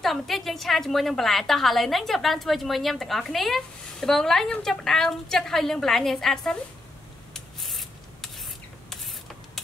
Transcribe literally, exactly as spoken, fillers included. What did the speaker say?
តមកទៀតយើងឆាជាមួយនឹងបន្លែតោះឥឡូវហ្នឹងចាប់ដើមធ្វើជាមួយខ្ញុំទាំងអស់គ្នា។ ដំបូងឡើយខ្ញុំចាប់ដើមចិតហើយលាងបន្លែនេះស្អាតសិន។